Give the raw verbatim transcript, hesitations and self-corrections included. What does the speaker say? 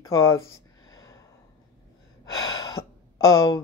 Because of.